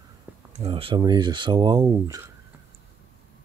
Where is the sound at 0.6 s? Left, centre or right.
Right.